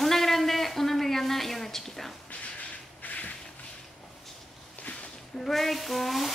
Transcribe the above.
Una grande, una mediana y una chiquita. Luego